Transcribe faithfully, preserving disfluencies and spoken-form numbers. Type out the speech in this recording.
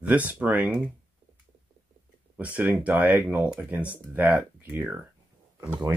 This spring was sitting diagonal against that gear. I'm going